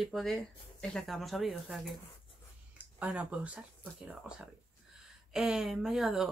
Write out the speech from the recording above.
Trípode es la que vamos a abrir, o sea que ahora no puedo usar porque lo vamos a abrir. Me ha llegado.